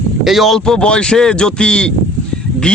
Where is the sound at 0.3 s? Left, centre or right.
Centre.